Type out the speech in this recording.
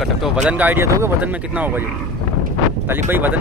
तो वज़न का आइडिया दोगे, वज़न में कितना होगा ये तालिब भाई? वज़न?